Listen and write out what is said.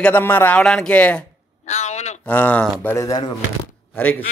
కదమ్మా రావడానికి. అవును. భలేదాని అమ్మా. హరే కృష్ణ.